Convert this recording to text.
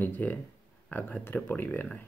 ନିଜେ ଆଘାତରେ ପଡ଼ିବେ ନାହିଁ।